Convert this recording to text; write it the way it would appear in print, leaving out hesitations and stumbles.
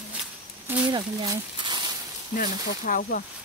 นี่เหรอคุณยาย เนื้อมันขาวๆ พวก